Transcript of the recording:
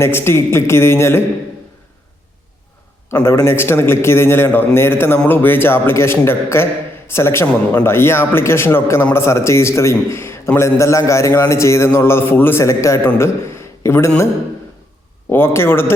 Next click ചെയ്ത് കഴിഞ്ഞാൽ കണ്ടോ, ഇവിടെ നെക്സ്റ്റ് എന്ന് ക്ലിക്ക് ചെയ്ത് കഴിഞ്ഞാൽ കണ്ടോ, നേരത്തെ നമ്മൾ ഉപയോഗിച്ച ആപ്ലിക്കേഷന്റെ ഒക്കെ സെലക്ഷൻ വന്നു. കണ്ടോ, ഈ ആപ്ലിക്കേഷനിലൊക്കെ നമ്മുടെ സെർച്ച് ഹിസ്റ്ററിയും നമ്മൾ എന്തെല്ലാം കാര്യങ്ങളാണ് ചെയ്തതെന്നുള്ളത് ഫുള്ള് സെലക്ട് ആയിട്ടുണ്ട്. ഇവിടുന്ന് ഓക്കെ കൊടുത്ത്.